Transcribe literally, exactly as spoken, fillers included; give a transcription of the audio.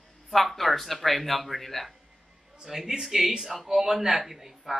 factors na prime number nila. So in this case, ang common natin ay five.